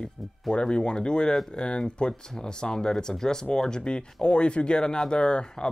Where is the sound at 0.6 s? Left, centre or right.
Left.